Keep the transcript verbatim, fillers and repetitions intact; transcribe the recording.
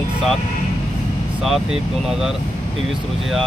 सात सात एक दोन हजार तेवीस रोजी.